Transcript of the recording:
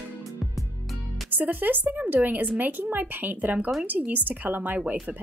So the first thing I'm doing is making my paint that I'm going to use to colour my wafer